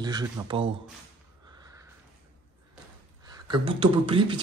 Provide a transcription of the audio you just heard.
Лежит на полу. Как будто бы Припять.